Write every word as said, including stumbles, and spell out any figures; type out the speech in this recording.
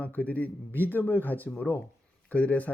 그들이 믿음을 가짐으로 그들의